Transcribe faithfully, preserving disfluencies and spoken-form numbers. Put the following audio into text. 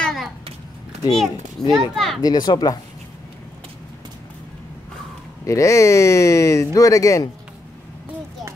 Dile, dile, dile, sopla. Dile, hey, do it again.